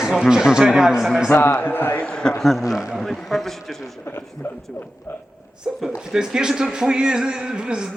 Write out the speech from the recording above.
Życzenia SMS-a. Tak. No i bardzo się cieszę, że tak to się zakończyło. Super. To jest pierwszy twój.